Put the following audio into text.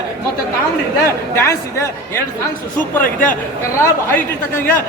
ಮತ್ತೆ ಕಾಮಿಡಿ ಇದೆ, ಡ್ಯಾನ್ಸ್ ಇದೆ, ಎರಡು ಸಾಂಗ್ಸ್ ಸೂಪರ್ ಆಗಿದೆ. ಖರಾಬ್ ಹೈಟ್ ಇರ್ತಕ್ಕಂಗೆ.